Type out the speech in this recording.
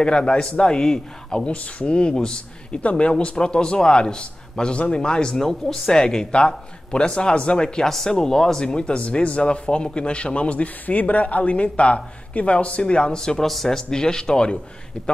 Degradar isso daí, alguns fungos e também alguns protozoários. Mas os animais não conseguem, tá? Por essa razão é que a celulose, muitas vezes, ela forma o que nós chamamos de fibra alimentar, que vai auxiliar no seu processo digestório. Então,